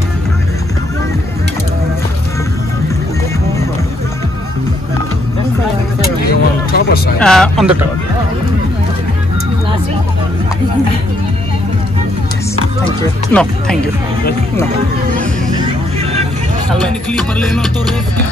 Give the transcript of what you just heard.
You want top or side? On the top. Yes, thank you. No, thank you. No. निकली पर लेना तो risk.